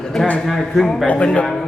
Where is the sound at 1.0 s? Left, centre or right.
Left.